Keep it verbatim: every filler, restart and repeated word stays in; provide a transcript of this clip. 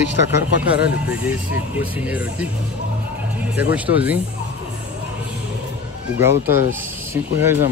Leite tá caro pra caralho. Eu peguei esse cozinheiro aqui, que é gostosinho. O galo tá cinco reais a